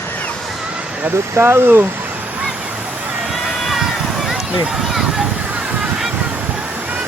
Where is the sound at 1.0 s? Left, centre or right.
Right.